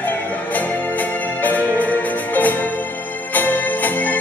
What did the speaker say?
(no speech)